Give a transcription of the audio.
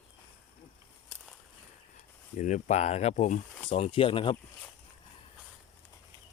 อยู่ในป่านะครับผมสองเชือกนะครับ